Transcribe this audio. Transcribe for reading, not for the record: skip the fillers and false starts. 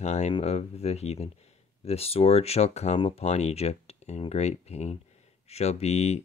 Time of the heathen. The sword shall come upon Egypt, and great pain shall be.